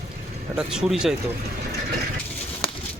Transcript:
একটা ছুরি চাই তো।